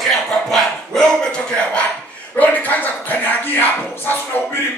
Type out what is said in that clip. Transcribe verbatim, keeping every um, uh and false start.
Kwa Bwana, wewe umetokea wapi? Leo nikaanza kukanyagia hapo. Sasa unahubiri.